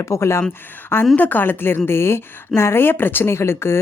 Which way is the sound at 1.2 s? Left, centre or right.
Left.